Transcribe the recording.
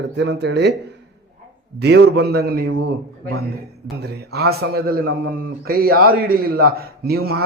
ಏನಂತೇಳಿ, ದೇವ್ರು ಬಂದಂಗೆ ನೀವು ಬಂದ್ರಿ. ಆ ಸಮಯದಲ್ಲಿ ನಮ್ಮನ್ನು ಕೈ ಯಾರು ಹಿಡಿಲಿಲ್ಲ, ನೀವು.